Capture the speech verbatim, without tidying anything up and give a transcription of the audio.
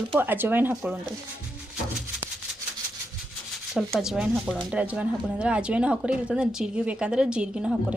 ಸ್ವಲ್ಪ ಅಜವಾಯಿನ್ ಹಾಕೊಳ್ಳೋಣ್ರಿ. ಸ್ವಲ್ಪ ಅಜ್ವಾಯಿನ್ ಹಾಕೊಳ್ಳೋಣ್ರಿ. ಅಜ್ವಾಯಿನ್ ಹಾಕೊಳ್ಳೋಂದ್ರೆ ಅಜ್ವಾಯಿನ ಹಾಕೋರಿ, ಇಲ್ಲಂದ್ರೆ ಜೀರಿಗೆ ಬೇಕಂದ್ರೆ ಜೀರಿಗೆನೂ ಹಾಕೋರಿ.